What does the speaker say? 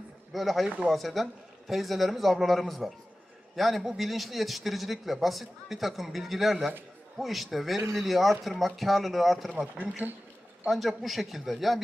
Böyle hayır duası eden teyzelerimiz, ablalarımız var. Yani bu bilinçli yetiştiricilikle, basit bir takım bilgilerle bu işte verimliliği artırmak, karlılığı artırmak mümkün. Ancak bu şekilde. Yani.